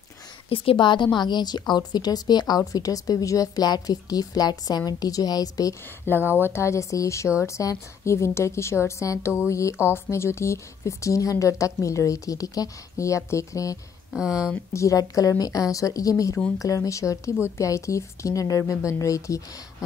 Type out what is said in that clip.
इसके बाद हम आ गए हैं जी आउटफिटर्स पे। आउटफिटर्स पे भी जो है फ्लैट 50 फ्लैट 70 जो है इस पे लगा हुआ था। जैसे ये शर्ट्स हैं, ये विंटर की शर्ट्स हैं, तो ये ऑफ में जो थी 1500 तक मिल रही थी, ठीक है। ये आप देख रहे हैं, ये रेड कलर में, सॉरी ये मेहरून कलर में शर्ट थी, बहुत प्यारी थी, 1500 में बन रही थी।